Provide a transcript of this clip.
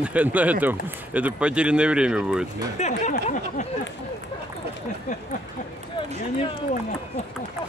На этом это потерянное время будет. Я не понял.